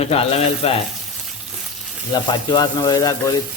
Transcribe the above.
కొంచెం అల్లం వెల్లిపాయ ఇలా పచ్చి వాసన పోయేదా.